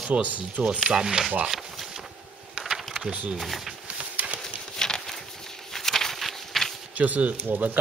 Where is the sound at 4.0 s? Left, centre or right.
Right.